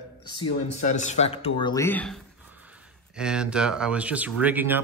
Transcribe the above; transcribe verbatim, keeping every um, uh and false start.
Sealing satisfactorily. And uh, I was just rigging up.